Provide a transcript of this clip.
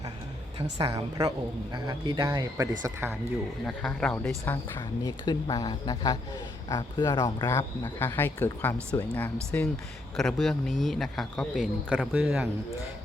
ทั้ง3พระองค์นะคะที่ได้ประดิษฐานอยู่นะคะ เราได้สร้างฐานนี้ขึ้นมานะคะ เพื่อรองรับนะคะให้เกิดความสวยงาม ซึ่งกระเบื้องนี้นะคะก็เป็นกระเบื้อง